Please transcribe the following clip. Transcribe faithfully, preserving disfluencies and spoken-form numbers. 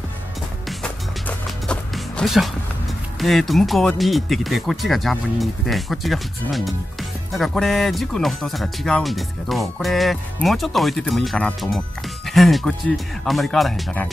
よいしょ。えーと、向こうに行ってきて、こっちがジャンボニンニクで、こっちが普通のニンニク。だからこれ、軸の太さが違うんですけど、これ、もうちょっと置いててもいいかなと思った。こっち、あんまり変わらへんから。